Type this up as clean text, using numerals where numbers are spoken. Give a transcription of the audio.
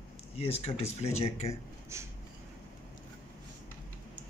ये इसका display Jack है।